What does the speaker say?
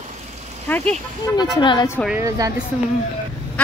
थाकेँ, मेरो छोरालाई छोडेर जाँदैछौँ।